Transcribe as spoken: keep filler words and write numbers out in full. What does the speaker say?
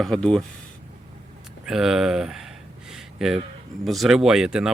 Ягоду е, е, зриваєте на.